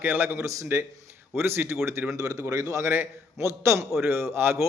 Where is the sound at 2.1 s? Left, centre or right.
Right.